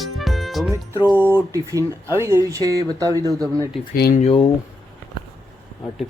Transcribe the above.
તો મિત્રો, ટિફિન આવી ગયું છે, બતાવી દઉં તમને ટિફિન. જો આ.